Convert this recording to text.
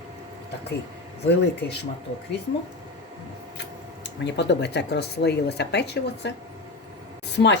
Такий великий шматок візьму. Мені подобається, як розслоїлося печиво це. Смачно.